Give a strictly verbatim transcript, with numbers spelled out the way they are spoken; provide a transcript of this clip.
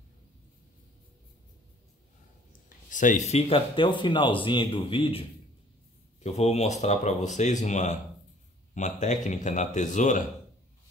Isso aí, fica até o finalzinho do vídeo, que eu vou mostrar para vocês uma, uma técnica na tesoura.